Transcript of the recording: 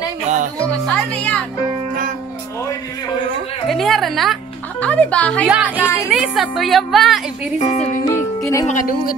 Ano yan? Ganihara na. Abi bahay. Ya, irisa to ya ba? Irisa sabi niya. Kinay makadungog.